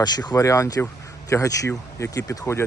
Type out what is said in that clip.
Кращих варіантів тягачів, які підходять.